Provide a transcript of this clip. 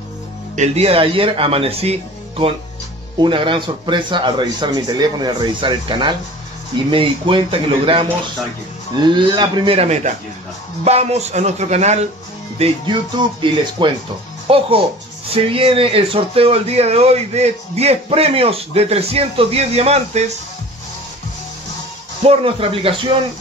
El día de ayer amanecí con una gran sorpresa al revisar mi teléfono y al revisar el canal, y me di cuenta que logramos la primera meta. Vamos a nuestro canal de YouTube y les cuento. ¡Ojo! Se viene el sorteo el día de hoy de 10 premios de 310 diamantes por nuestra aplicación.